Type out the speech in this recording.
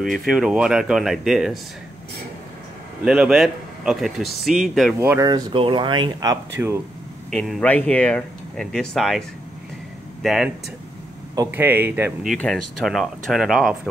We feel the water going like this, little bit. Okay, to see the waters go line up to in right here and this size, then okay, then you can turn it off the.